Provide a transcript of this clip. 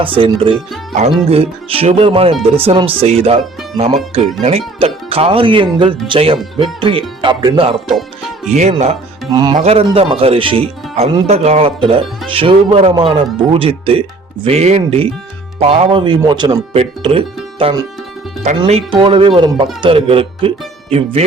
சென்று அங்கு சிவபெருமானை தரிசனம் செய்தால் நமக்கு நினைத்த காரியங்கள் ஜெயம், வெற்றி அப்படின்னு அர்த்தம். ஏன்னா மகரந்த மகரிஷி அந்த காலத்துல சிவபெருமான பூஜித்து வேண்டி பாவ விமோச்சனம் பெற்று தன்னை போலவே வரும் பக்தர்களுக்கு.